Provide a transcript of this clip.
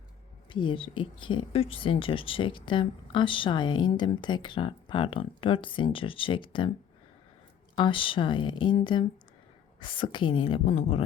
1, 2, 3 zincir çektim. Aşağıya indim tekrar. Pardon, 4 zincir çektim. Aşağıya indim. Sık iğne ile bunu buraya.